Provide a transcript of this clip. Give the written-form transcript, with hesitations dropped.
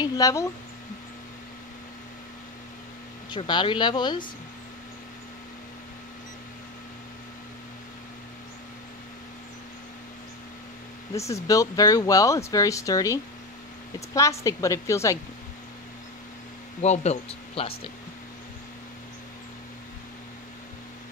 Level, what your battery level is. This is built very well. It's very sturdy. It's plastic, but it feels like well-built plastic.